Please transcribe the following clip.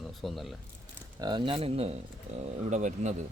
സുഖം ഞാൻ ഇന്ന് ഇവിടെ വരുന്നത്.